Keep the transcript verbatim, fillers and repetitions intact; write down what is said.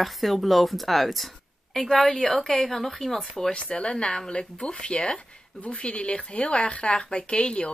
Veelbelovend uit. En ik wou jullie ook even aan nog iemand voorstellen, namelijk Boefje. Boefje die ligt heel erg graag bij Kelly.